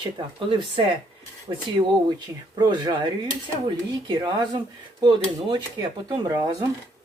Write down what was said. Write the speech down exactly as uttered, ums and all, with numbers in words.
Ще так, коли все оці овочі прожарюються в олійки разом, поодиночки, а потім разом.